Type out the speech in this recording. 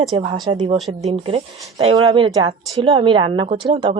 আছে, ভাষা দিবসের দিন করে। তাই ওরা আমি যাচ্ছিলো, আমি রান্না করছিলাম তখন।